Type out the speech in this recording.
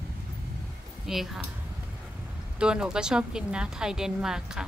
นี่ค่ะ ตัวหนูก็ชอบกินนะ ไทยเดนมาร์กค่ะ